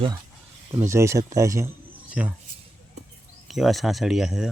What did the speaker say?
જો તમે જોઈ શકતા હશો, જો કેવા સાસડિયા છે.